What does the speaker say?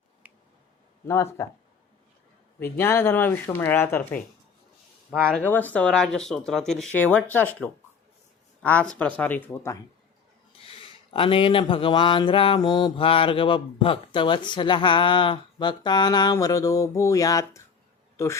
नमस्कार. विज्ञानधर्म विश्वमंडळातर्फे भार्गव स्तवराज स्तोत्रातील शेवटचा श्लोक आज प्रसारित होत आहे. अनेन भगवान रामो भार्गव भक्तवत्सलः भक्तानां वरदो भूयात्.